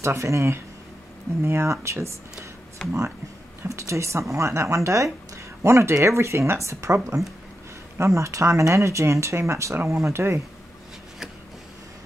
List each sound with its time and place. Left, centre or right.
0.0 s speech: right
3.6 s speech: right
8.0 s speech: right